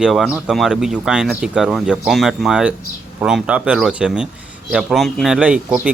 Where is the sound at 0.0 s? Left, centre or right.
Centre.